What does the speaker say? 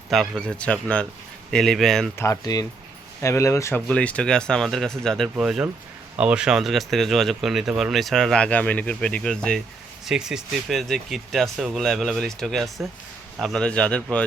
তারপরে হচ্ছে আপনার 11, 13 অ্যাভেলেবেল সবগুলো স্টকে আছে আমাদের কাছে। যাদের প্রয়োজন অবশ্যই আমাদের কাছ থেকে যোগাযোগ করে নিতে পারবেন। এছাড়া রাগা ম্যানিকিউর পেডিকিউর যে 6 স্টেপের যে কিটটা আছে ওগুলো অ্যাভেলেবেল স্টকে আছে। আপনাদের যাদের প্রয়োজন।